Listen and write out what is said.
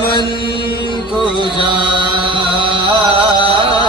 मन।